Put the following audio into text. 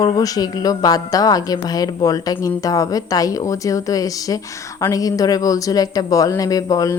করবো সেগুলো বাদ দাও, আগে ভাইয়ের বলটা কিনতে হবে। তাই ও যেহেতু এসছে, অনেকদিন ধরে বলছিল একটা বল নেবে বল।